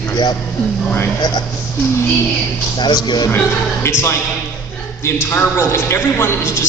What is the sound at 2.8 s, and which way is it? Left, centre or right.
Speech, left.